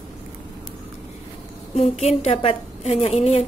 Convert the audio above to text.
Mungkin dapat hanya ini yang